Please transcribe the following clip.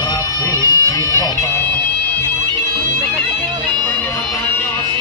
Prabu Singobarong.